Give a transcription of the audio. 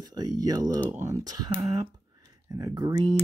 A yellow on top and a green.